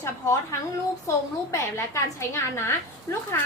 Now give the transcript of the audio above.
เฉพาะทั้งรูปทรงรูปแบบและการใช้งานนะ ลูกค้า